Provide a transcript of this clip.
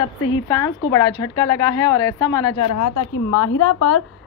तब से ही फैंस को बड़ा झटका लगा है और ऐसा माना जा रहा था कि माहिरा पर